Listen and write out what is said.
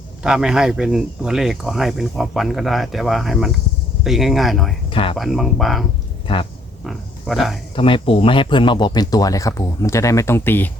ถ้าไม่ให้เป็นตัวเลขก็ให้เป็นความฝันก็ได้ แต่ว่าให้มันตีง่ายๆหน่อย ครับ ฝันบาง ครับ ๆก็ได้ ทำไมปู่ไม่ให้เพื่อนมาบอกเป็นตัวเลยครับปู่มันจะได้ไม่ต้องตี